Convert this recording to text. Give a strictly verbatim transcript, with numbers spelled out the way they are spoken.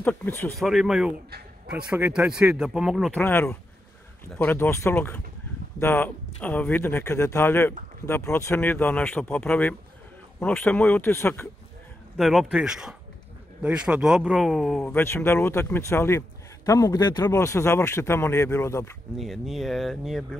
Utakmice u stvari imaju pre svega i taj cilj da pomognu treneru, da. Pored ostalog da vide neke detalje, da proceni, da nešto popravi. Ono što je moj utisak, da je lopta išla. Da je išla dobro u većem delu utakmice, ali tamo gde je trebalo da se završi, tamo nije bilo dobro. Nije, nije, nije bilo.